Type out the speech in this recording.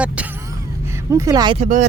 ด มันคือหลายแท้เบิด